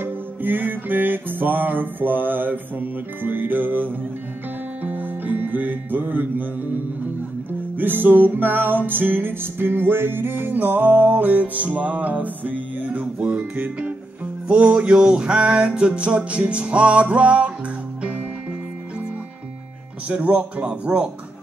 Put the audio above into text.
You'd make firefly from the crater. Ingrid Bergman. This old mountain, it's been waiting all its life for you to work it, for your hand to touch its hard rock. I said rock, love, rock.